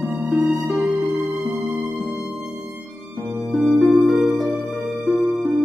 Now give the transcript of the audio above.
(no speech)